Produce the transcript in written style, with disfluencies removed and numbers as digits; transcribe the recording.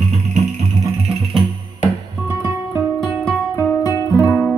(no speech)